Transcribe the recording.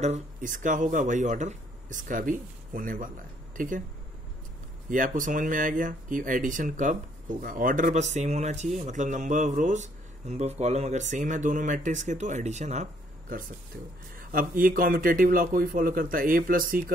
इसका होगा वही ऑर्डर इसका भी होने वाला है, ठीक है। ये आपको समझ में आ गया कि एडिशन कब होगा। ऑर्डर बस सेम होना चाहिए, मतलब number of rows number of column अगर सेम है दोनों मैट्रिक्स के तो एडिशन आप कर सकते हो। अब ये कम्यूटेटिव लॉ को भी फॉलो करता है, ए प्लस सी।